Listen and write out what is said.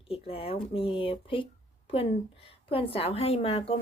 อีกแล้วมีพริกเพื่อนเพื่อนสาวให้มาก็